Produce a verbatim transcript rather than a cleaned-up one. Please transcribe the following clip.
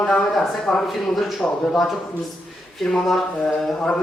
Devam edersek araba firmaları çoğalıyor. Daha çok firmalar e, araba